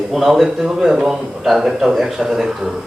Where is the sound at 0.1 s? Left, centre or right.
Centre.